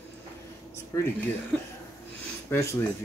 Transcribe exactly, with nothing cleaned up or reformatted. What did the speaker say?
It's pretty good, especially if you.